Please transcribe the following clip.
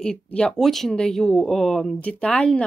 И я очень даю детально.